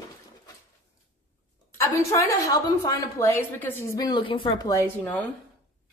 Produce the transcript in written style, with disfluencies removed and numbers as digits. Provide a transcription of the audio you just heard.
I've been trying to help him find a place because he's been looking for a place, you know?